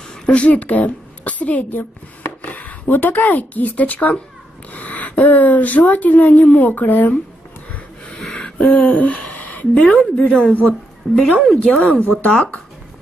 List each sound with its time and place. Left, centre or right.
0.3 s a woman's voice: left
8.4 s throat clearing: left
8.6 s speech: left
11.1 s a woman's voice: centre